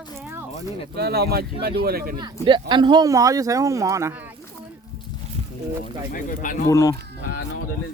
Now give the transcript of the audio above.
แล้วเรามาดูอะไรกันนี่ เดี๋ยวอันห้องหมออยู่ไสห้องหมอนะ บุญเนาะ พาน้องเดินเล่น